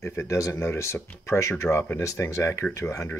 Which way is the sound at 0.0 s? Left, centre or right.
Left.